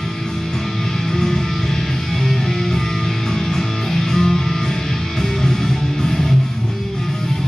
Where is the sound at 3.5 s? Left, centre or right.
Centre.